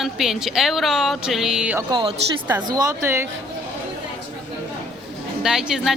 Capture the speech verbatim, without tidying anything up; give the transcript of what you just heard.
pięć euro, czyli około trzysta złotych. Dajcie znać.